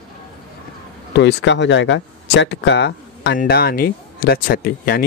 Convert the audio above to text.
तो इसका हो जाएगा चटका अंडानि रक्षति, यानी।